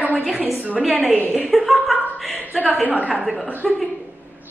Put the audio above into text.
我已经很熟练了耶，这个很好看，这个。